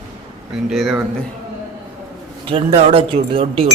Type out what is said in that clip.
இந்த இதை வந்து ரெண்டாக உடச்சி விட்டு ஒட்டி.